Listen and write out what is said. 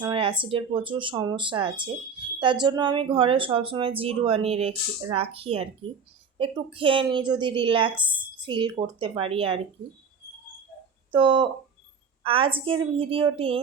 আমার অ্যাসিডের প্রচুর সমস্যা আছে, তার জন্য আমি ঘরে সবসময় জিরু আনিয়ে রাখি আর কি। একটু খেয়ে নিই যদি রিল্যাক্স ফিল করতে পারি আর কি। তো আজকের ভিডিওটি।